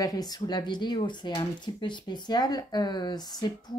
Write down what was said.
Verrez sous la vidéo, c'est un petit peu spécial. C'est pour